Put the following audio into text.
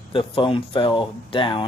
The foam fell down.